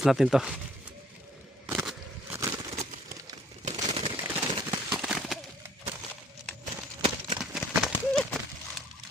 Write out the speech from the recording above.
Natin to.